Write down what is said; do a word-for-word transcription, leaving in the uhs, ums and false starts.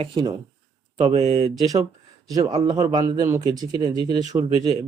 ক্ষীণ। তবে যেসব যেসব আল্লাহর বান্দাদের মুখে জিকিরে জিকিরের সুর বেজে।